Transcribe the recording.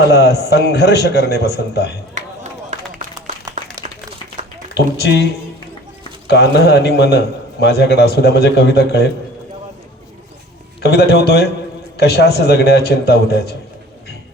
मला संघर्ष करणे पसंत आहे. तुमची कान आणि मन माझ्याकडे असू द्या, म्हणजे कविता कळेल. कविता ठेवतोय, कशास जगण्या चिंता उद्याची.